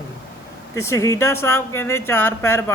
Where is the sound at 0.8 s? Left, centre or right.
Centre.